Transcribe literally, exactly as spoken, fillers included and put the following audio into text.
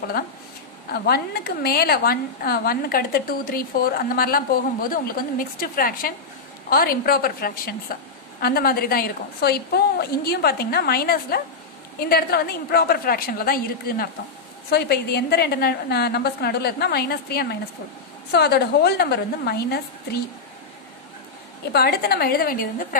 போல தான். ஒன்னுக்கு மேலே ஒன், ஒன்னுக்கு அடுத்து two, three, four அந்த மாதிரிலாம் போகும்போது உங்களுக்கு வந்து mixed fraction or improper fractions அந்த மாதிரி தான் இருக்கும். ஸோ இப்போ இங்கேயும் பார்த்தீங்கன்னா மைனஸில் இந்த இடத்துல வந்து இம்ப்ராப்பர் ஃப்ராக்ஷனில் தான் இருக்குன்னு அர்த்தம். ஸோ இப்போ இது எந்த ரெண்டு நம்பர்ஸ்க்கு நடுவில் இருக்குன்னா minus three and minus four. So அதோட ஹோல் நம்பர் வந்து மைனஸ் த்ரீ. இப்போ அடுத்து நம்ம எழுத வேண்டியது வந்து.